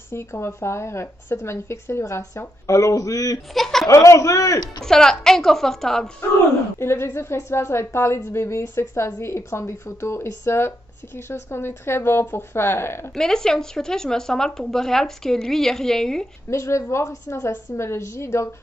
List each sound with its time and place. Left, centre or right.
0.1 s a woman's voice: left
3.5 s speech: centre
3.8 s speech: left
4.8 s speech: centre
6.8 s a woman's voice: left
13.1 s speech: centre
16.4 s a woman's voice: left